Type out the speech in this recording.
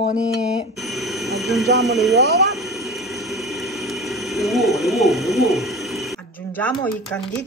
Aggiungiamo le uova. Le uova, le uova, le uova. Aggiungiamo i canditi.